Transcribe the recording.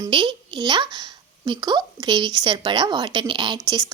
ఇలా మీకు గ్రేవీకి సరిపడా వాటర్ని యాడ్ చేసుకు.